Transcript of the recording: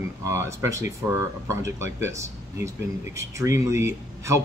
Especially for a project like this. He's been extremely helpful.